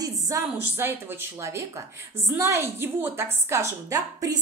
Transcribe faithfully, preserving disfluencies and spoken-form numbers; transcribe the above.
Замуж за этого человека, зная его, так скажем, да,